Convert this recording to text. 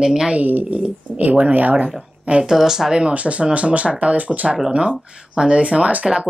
Y bueno, y ahora. Todos sabemos, eso nos hemos hartado de escucharlo, ¿no? Cuando dicen: "Ah, es que la